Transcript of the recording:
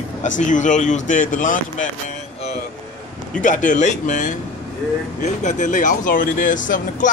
I see you was early. You was there at the laundromat, man. You got there late, man. Yeah. Yeah, you got there late. I was already there at 7 o'clock.